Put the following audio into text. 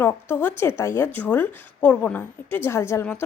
রক্ত হচ্ছে, তাই আর ঝোল করব না, একটু ঝাল ঝাল মতো।